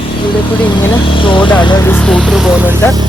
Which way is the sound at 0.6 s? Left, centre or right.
Centre.